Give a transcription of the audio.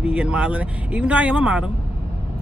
And modeling, even though I am a model.